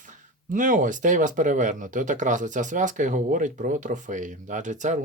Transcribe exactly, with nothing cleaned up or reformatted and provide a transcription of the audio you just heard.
Ну і ось, Тейвас перевернутий. От якраз оця зв'язка і говорить про трофеї. Адже ця